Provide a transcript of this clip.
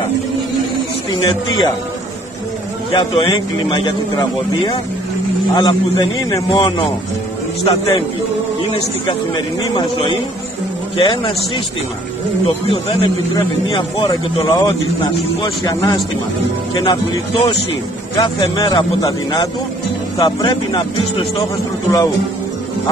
Στην αιτία για το έγκλημα, για την τραγωδία, αλλά που δεν είναι μόνο στα Τέμπη, είναι στην καθημερινή μας ζωή και ένα σύστημα το οποίο δεν επιτρέπει μια χώρα και το λαό της να σηκώσει ανάστημα και να γλιτώσει κάθε μέρα από τα δεινά του, θα πρέπει να μπει στο στόχαστρο του λαού.